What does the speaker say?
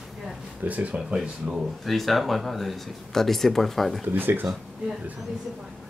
Yeah. 36.5 is low. 37.5, 36. 36.5. 36, huh? Yeah, 36.5.